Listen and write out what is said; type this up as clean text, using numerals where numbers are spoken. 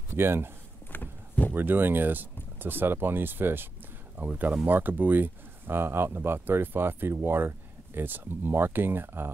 Again, what we're doing is to set up on these fish. We've got a marker buoy out in about 35 feet of water. It's marking.